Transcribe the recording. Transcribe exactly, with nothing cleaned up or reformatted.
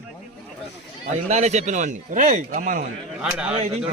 ఇందానే చెప్పినవన్నీ రమ్మనవన్నీ.